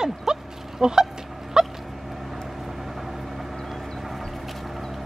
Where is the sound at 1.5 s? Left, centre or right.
Centre.